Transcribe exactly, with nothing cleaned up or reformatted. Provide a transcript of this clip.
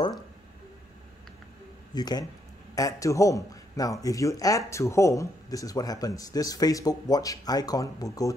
You can add to home. Now, if you add to home, this is what happens. This Facebook Watch icon will go